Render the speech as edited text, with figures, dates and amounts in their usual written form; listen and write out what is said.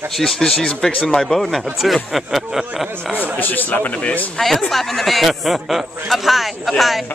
She's fixing my boat now too. Is she slapping the bass? I am slapping the bass. Up high, up high.